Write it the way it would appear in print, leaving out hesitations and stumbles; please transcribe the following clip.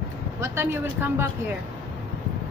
What time you will come back here?